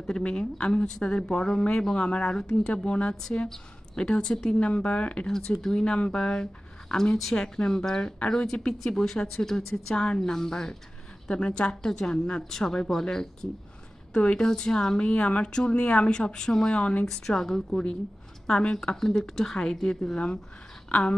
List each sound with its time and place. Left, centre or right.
0.0 s speech: centre
3.4 s speech: centre
5.2 s speech: centre
18.5 s speech: centre
20.9 s speech: left